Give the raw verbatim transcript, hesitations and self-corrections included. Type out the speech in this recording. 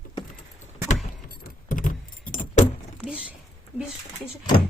Ой. Біжи, біжи, біжи.